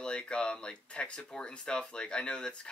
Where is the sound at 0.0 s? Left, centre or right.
Centre.